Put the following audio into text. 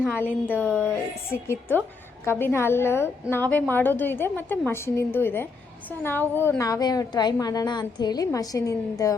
ಹಾಲಿಂದ ಸಿಕ್ಕಿತ್ತು. ಕಬ್ಬಿನ ಹಾಲು ನಾವೇ ಮಾಡೋದು ಇದೆ ಮತ್ತು ಮಷಿನಿಂದು ಇದೆ. ಸೊ ನಾವು ನಾವೇ ಟ್ರೈ ಮಾಡೋಣ ಅಂಥೇಳಿ ಮಷಿನಿಂದ.